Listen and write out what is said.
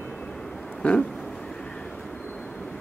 हाँ?